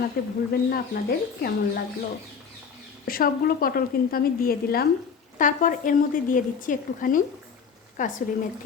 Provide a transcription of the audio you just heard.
জানাতে ভুলবেন না আপনাদের কেমন লাগলো। সবগুলো পটল কিন্তু আমি দিয়ে দিলাম। তারপর এর মধ্যে দিয়ে দিচ্ছি একটুখানি কাসুরি মেথি।